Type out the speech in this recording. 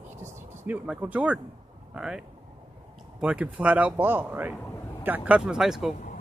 He just knew it. Michael Jordan, all right? Boy could flat out ball, right? Got cut from his high school.